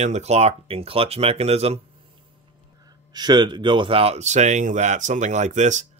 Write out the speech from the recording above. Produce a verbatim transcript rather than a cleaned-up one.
The clock and clutch mechanism. Should go without saying that something like this